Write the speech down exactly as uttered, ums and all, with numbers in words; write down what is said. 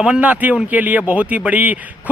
तमन्ना थी, उनके लिए बहुत ही बड़ी।